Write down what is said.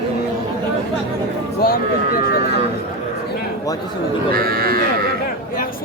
35 উঠে।